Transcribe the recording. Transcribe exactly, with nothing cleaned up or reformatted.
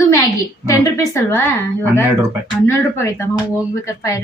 Maggi ten rupees ಅಲ್ವಾ ಇವಾಗ? ಹನ್ನೆರಡು ರೂಪಾಯಿ. ಹನ್ನೆರಡು ರೂಪಾಯಿ ಆಯ್ತಾ? ನಾವು ಹೋಗ್ಬೇಕಾದ್ರೆ ಫೈವ್.